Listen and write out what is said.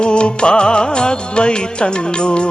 రూపాద్వైతంలో.